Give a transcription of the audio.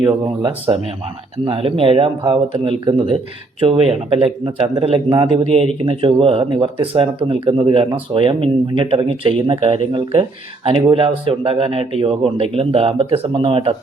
യോഗമുള്ള സമയമാണ്. എന്നാലും ഏഴാം ഭാവത്തിൽ നിൽക്കുന്നത് ചൊവ്വയാണ്. അപ്പം ചന്ദ്രലഗ്നാധിപതിയായിരിക്കുന്ന ചൊവ്വ നിവർത്തി സ്ഥാനത്ത് നിൽക്കുന്നത് കാരണം സ്വയം മുന്നിട്ടിറങ്ങി ചെയ്യുന്ന കാര്യങ്ങൾക്ക് അനുകൂലാവസ്ഥ ഉണ്ടാകാനായിട്ട് യോഗം ഉണ്ടെങ്കിലും ദാമ്പത്യ സംബന്ധമായിട്ട്.